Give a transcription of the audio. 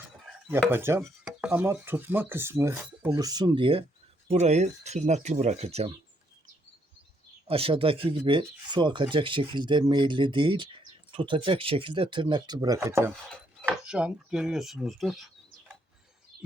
yapacağım. Ama tutma kısmı oluşsun diye burayı tırnaklı bırakacağım. Aşağıdaki gibi su akacak şekilde meyilli değil, tutacak şekilde tırnaklı bırakacağım. Şu an görüyorsunuzdur.